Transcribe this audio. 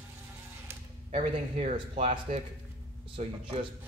Everything here is plastic, so you just